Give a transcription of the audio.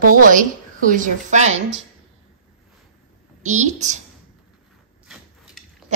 Boy, who is your friend, eat.